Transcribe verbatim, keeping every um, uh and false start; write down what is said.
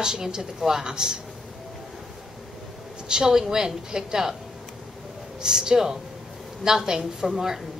Into the glass. The chilling wind picked up. Still, nothing for Martin.